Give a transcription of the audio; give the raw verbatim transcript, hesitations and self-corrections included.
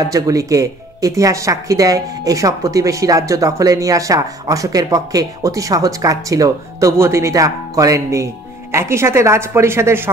রাজ্যগুলিকে। ইতিহাস সাক্ষী দেয়, এসব প্রতিবেশী রাজ্য দখলে নিয়ে আসা অশোকের পক্ষে অতি সহজ কাজ ছিল, তবুও তিনি তা করেননি। একই সাথে রাজ পরিষদের।